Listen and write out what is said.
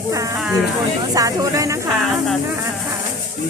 ค่ะ สาธุด้วยนะคะ ค่ะ ค่ะ